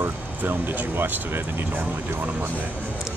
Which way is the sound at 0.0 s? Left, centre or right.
Right.